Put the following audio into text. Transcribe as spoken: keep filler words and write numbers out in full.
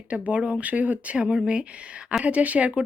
একটা বড় অংশই হচ্ছে আমার মেয়ে। আট হাজার শেয়ার।